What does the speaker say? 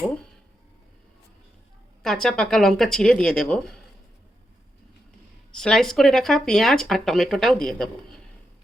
কাঁচা পাকা লঙ্কা চিড়ে দিয়ে দেব। স্লাইস করে রাখা পেঁয়াজ আর টমেটোটাও দিয়ে দেবো।